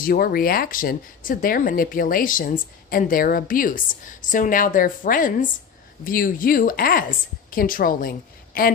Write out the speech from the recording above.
Your reaction to their manipulations and their abuse. So now their friends view you as controlling and